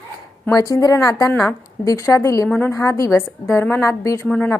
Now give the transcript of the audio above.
मच्छिंद्रनाथांना दीक्षा दिली, म्हणून हा दिवस धर्मनाथ बीज म्हणून.